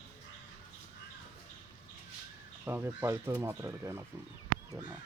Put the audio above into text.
അപ്പോൾ നമുക്ക് പഴുത്തത് മാത്രം എടുക്കാം അതിനകത്ത്. പിന്നെ.